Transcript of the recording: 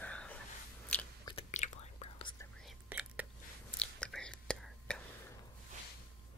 Really beautiful eyebrows. They're very thick. They're very dark.